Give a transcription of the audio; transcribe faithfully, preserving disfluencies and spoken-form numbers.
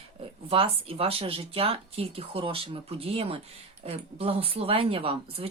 Вас і ваше життя тільки хорошими подіями. Благословення вам, звичайно.